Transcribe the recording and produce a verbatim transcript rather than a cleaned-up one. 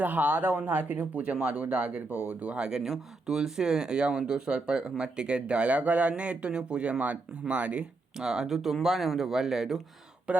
ಹಾರವನ್ನು ಹಾಕಿ ನೀವು ಪೂಜೆ ಮಾಡುವುದಾಗಿರ್ಬಹುದು. ಹಾಗೆ ನೀವು ತುಳಸಿಯ ಒಂದು ಸ್ವಲ್ಪ ಮಟ್ಟಿಗೆ ದಳಗಳನ್ನೇ ಇಟ್ಟು ನೀವು ಪೂಜೆ ಮಾಡಿ, ಅದು ತುಂಬಾ ಒಂದು ಒಳ್ಳೆಯದು. ಪ್ರ.